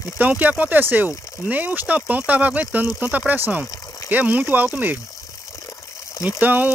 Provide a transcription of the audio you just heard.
Então o que aconteceu? Nem os tampão estavam aguentando tanta pressão, porque é muito alto mesmo. Então